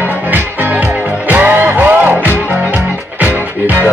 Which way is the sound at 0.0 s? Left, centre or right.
Right.